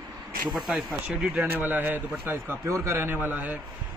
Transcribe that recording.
दुपट्टा इसका शेडेड रहने वाला है, दुपट्टा इसका प्योर का रहने वाला है।